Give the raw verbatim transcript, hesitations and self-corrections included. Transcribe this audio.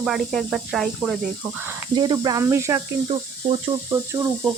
বাড়িতে একবার ট্রাই করে দেখো। যেহেতু ব্রাহ্মী শাক কিন্তু প্রচুর প্রচুর উপকার।